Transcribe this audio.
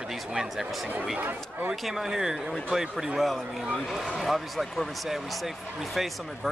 For these wins every single week? Well, we came out here and we played pretty well. I mean, we obviously, like Corbin said, we faced some adversity.